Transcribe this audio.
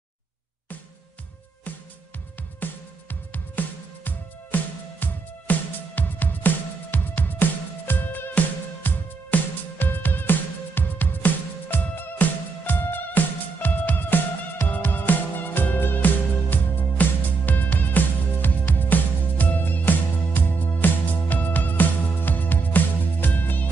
(no speech)